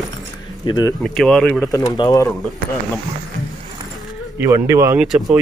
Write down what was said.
ഇത് മിക്കവാറും ഇവിടെ തന്നെ ഉണ്ടാവാറുണ്ട്. കാരണം ഈ വണ്ടി വാങ്ങിച്ചപ്പോൾ